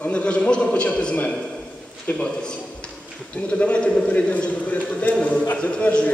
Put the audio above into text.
А вона каже, можна почати з мене дебати ці. Тому то давайте ми перейдемо вже до порядку денного, затверджуємо.